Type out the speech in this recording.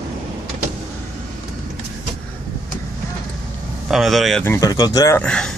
Πάμε τώρα για την υπερκόντρα.